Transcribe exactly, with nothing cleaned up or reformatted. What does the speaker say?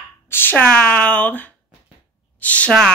Child, child.